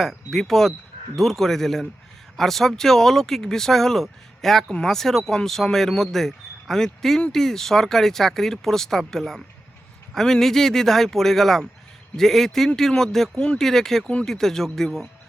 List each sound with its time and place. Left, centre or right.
0.0 s speech: centre
13.3 s speech: centre
13.6 s speech: centre